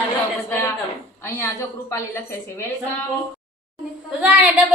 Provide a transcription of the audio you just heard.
બધા અહીંયા જો કૃપાલી લખે છે welcome. તો જાણે.